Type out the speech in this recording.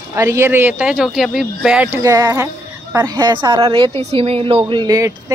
और ये रेत है जो कि अभी बैठ गया है, पर है सारा रेत, इसी में ही लोग लेटते।